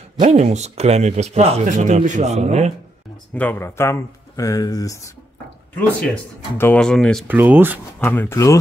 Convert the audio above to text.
Dajmy mu z klemy bezpośrednio Tak, też o tym na plusa, myślałem, no. Nie? Dobra, tam Plus jest. Dołożony jest plus. Mamy plus.